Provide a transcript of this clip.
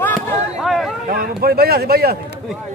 بھائی، بھائی، بھائی۔